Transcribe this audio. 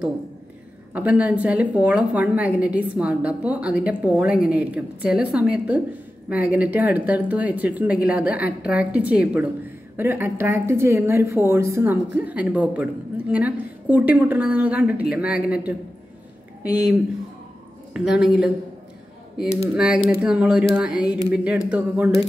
തോന്നും. അപ്പോൾ എന്താണെന്ന് വെച്ചാൽ pole of one magnet is marked. അപ്പോൾ അതിന്റെ പോൾ എങ്ങനെയായിരിക്കും? ചില സമയത്ത് മാഗ്നറ്റ് അടുത്തടുത്ത് വെച്ചിട്ടുണ്ടെങ്കിൽ അത് അട്രാക്റ്റ് ചെയ്യപ്പെടും. ഒരു അട്രാക്റ്റ് ചെയ്യുന്ന ഒരു ഫോഴ്സ് നമുക്ക് അനുഭവപ്പെടും. ഇങ്ങനെ കൂട്ടിമുട്ടണത് നിങ്ങൾ കണ്ടിട്ടില്ലേ? മാഗ്നറ്റ് ഈ ഇതാണെങ്കിലും ഈ മാഗ്നറ്റ് നമ്മളൊരു ഇരുമ്പിന്റെ അടുത്തൊക്കെ കൊണ്ട്.